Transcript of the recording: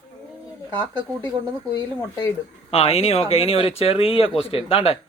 കാക്ക കൂട്ടി കൊണ്ടുവന്ന് കുയിൽ മുട്ടയിടും. ആ, ഇനി ഓക്കെ, ഇനി ഒരു ചെറിയ ക്വസ്റ്റ്യൻ. ദാണ്ടെ.